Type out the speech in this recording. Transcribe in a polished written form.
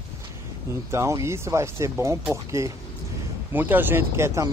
Então isso vai ser bom porque muita gente quer também.